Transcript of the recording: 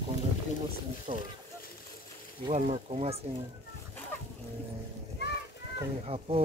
Convertimos en todo. Igual, ¿no? Como hacen como en Japón.